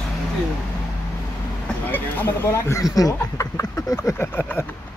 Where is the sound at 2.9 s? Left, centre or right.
Left.